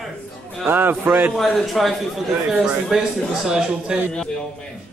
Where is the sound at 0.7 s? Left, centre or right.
Right.